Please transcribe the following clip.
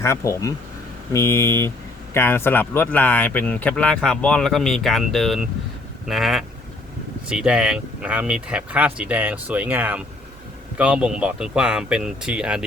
ครับผม มีการสลับลวดลายเป็น Kevlar คาร์บอนแล้วก็มีการเดิน นะฮะ สีแดงนะฮะมีแถบคาดสีแดงสวยงาม ก็บ่งบอกถึงความเป็น TRD.